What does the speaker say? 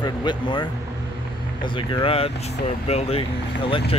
Whitmore as a garage for building electric